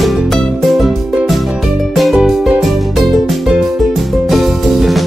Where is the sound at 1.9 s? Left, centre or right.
Centre.